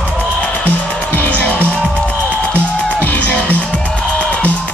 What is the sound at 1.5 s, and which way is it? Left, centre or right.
Music, right.